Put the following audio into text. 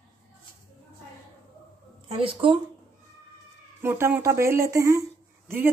अब इसको मोटा मोटा बेल लेते हैं। धीरे।